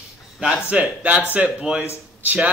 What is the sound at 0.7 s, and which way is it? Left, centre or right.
Speech, centre.